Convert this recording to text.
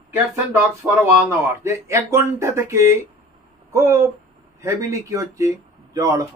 Cats and dogs for 1 hour, যে 1 ঘন্টা থেকে খুব হেভিলি কি হচ্ছে, ঝড়।